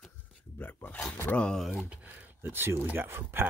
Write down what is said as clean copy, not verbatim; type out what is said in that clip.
The black box has arrived. Let's see what we got for pack.